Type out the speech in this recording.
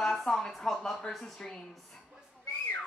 Last song, it's called Love versus Dreams.